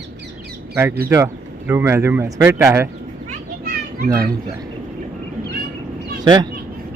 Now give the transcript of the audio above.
બાકી જો રૂમે રૂમે સ્વેટા હે છે.